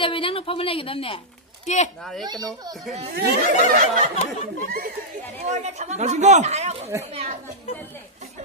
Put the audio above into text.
ꯅꯪꯅ ꯐꯝꯃ ꯂꯩꯒꯗꯕꯅꯦ꯫ ꯅꯥꯔꯦ ꯀꯩꯅꯣ꯫ ꯅꯔꯁꯤꯡꯍ!